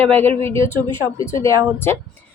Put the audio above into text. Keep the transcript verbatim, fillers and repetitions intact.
ব্যাগের ভিডিও, ছবি সব কিছু দেওয়া হচ্ছে।